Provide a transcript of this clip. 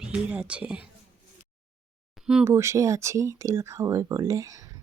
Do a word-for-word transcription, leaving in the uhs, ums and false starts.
ভিড় আছে। বসে আছি তেল খাওয়াবে বলে।